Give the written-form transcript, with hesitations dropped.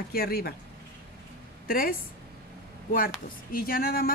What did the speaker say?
Aquí arriba, 3 cuartos. Y ya nada más.